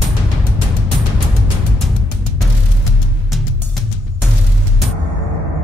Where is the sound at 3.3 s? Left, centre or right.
Centre.